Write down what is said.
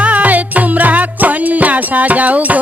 তোমরা কন্যা সাজাও।